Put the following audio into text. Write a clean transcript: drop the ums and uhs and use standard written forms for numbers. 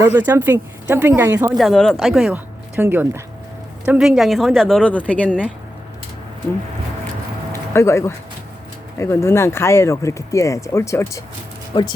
너도 점핑장에서 혼자 놀아. 아이고 아이고, 전기 온다. 점핑장에서 혼자 놀아도 되겠네. 응. 아이고 아이고 아이고, 누난 가해로 그렇게 뛰어야지. 옳지 옳지 옳지.